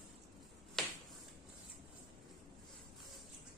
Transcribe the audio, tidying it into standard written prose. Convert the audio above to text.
(no speech)